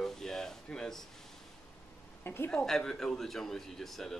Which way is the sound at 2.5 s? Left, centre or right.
Centre.